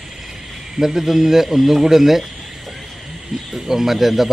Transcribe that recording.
എന്നിട്ട് ഇതൊന്ന് ഒന്നും കൂടി ഒന്ന് മറ്റേ എന്താ.